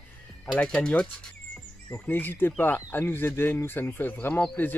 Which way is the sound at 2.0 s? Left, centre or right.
Left.